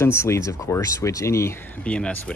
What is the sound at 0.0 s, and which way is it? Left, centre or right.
Speech, centre.